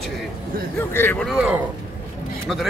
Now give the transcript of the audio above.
¿Digo qué, boludo? No tenés.